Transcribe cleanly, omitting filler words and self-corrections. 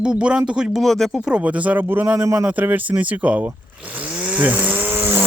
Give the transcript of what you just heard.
Був буран, то хоч було де попробувати. Зараз бурана нема, на травичці не цікаво. Диви.